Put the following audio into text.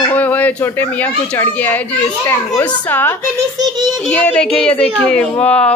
होए होए, छोटे मियाँ को चढ़ गया है जी इस टाइम गुस्सा। ये देखिए, ये देखिए, वाह।